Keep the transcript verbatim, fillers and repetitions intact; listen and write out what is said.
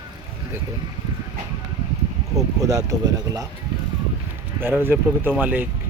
দেখুন, খুব ক্ষুধার্ত ভেড়াগুলা। ভেড়ার যে প্রকৃত মালিক।